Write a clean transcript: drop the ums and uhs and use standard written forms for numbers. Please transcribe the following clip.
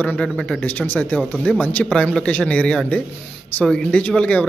400 metre distance అయితే అవుతుంది. మంచి prime location area అండి. సో ఇండివిజువల్గా ఎవరైనా